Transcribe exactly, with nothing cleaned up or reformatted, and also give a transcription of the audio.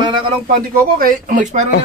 Na kanong pan de coco kay mag-expire na.